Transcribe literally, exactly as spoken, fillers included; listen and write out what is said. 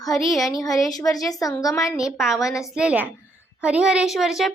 हरी आणि हरेश्वरचे संगमाने पावन असलेल्या हरिहरेश्वरच्या.